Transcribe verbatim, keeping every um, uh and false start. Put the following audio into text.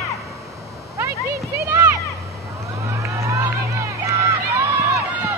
Hey, King, see that?